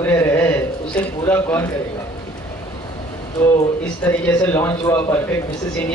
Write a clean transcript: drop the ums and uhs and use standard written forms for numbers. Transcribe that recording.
रहे हैं, उसे पूरा कौन करेगा? तो इस तरीके से लॉन्च हुआ परफेक्ट मिसेस इंडिया।